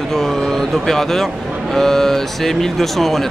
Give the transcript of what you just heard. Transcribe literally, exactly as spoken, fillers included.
d'opérateur, euh, c'est mille deux cents euros net.